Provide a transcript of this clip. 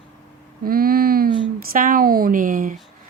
เศร้าเนี่ย